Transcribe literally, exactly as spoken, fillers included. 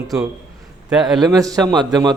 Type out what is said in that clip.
त्या L M एसच्या माध्यमातून.